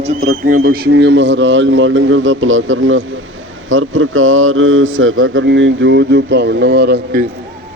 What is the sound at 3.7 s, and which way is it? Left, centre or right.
Mantra, right.